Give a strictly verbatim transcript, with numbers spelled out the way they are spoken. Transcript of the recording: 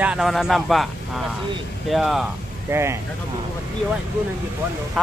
Banyak nama nanam, Pak. Ha. Ya. Okey.